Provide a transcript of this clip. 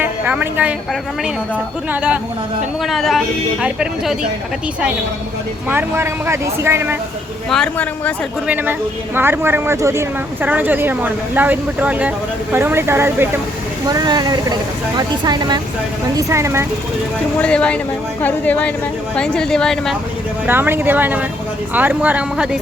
ராமலிங்காய பரபிரமணே நம. சத்குருநாதா சண்முகநாதா அருட்பெரும் ஜோதி அகத்தீசாய நம. மாறுமுகரங்கமுகா தேசிகாய நம. மாறுமுகரங்கமுகா சத்குருவே நம. மாறுமுகரங்கமுகா ஜோதி நம. சரவண ஜோதி நமோ நம. எல்லா உயிரும் பெற்று வாழ்க. பருவமழை தவறாது போயிட்டும் முரண அனைவருக்கு கிடைக்கட்டும். மாத்தீசாய நம. மந்தீசாய நம. திருமூல தேவாய நம. கரு தேவாய நம. பதஞ்சலி தேவாய நம. ராமலிங்க தேவாய நம. ஆறுமுக ரங்கமகா.